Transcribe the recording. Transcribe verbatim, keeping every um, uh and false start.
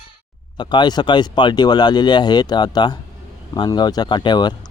सकाळी सकाळीच पार्टीवाले आलेले आहेत आता माणगावच्या काट्यावर.